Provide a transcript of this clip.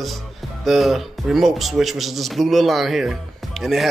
The remote switch, which is this blue little line here, and it has